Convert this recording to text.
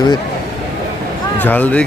Jhalri.